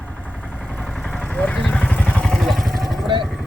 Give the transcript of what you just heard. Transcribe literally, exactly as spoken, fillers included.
Original നമ്മുടെ.